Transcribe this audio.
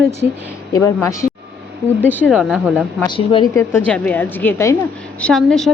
করেছি। এবার মাসির উদ্দেশ্যে রওনা হলাম। মাসির বাড়িতে তো যাবে আজকে, তাই না? সামনের।